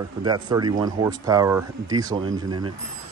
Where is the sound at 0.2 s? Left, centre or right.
Centre.